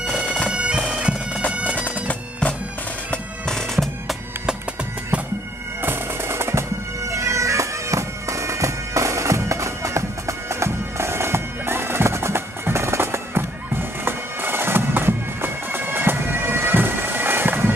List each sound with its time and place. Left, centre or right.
0.2 s bagpipes: left
0.5 s bagpipes: centre
3.4 s bagpipes: centre
5.8 s bagpipes: right
7.2 s bagpipes: right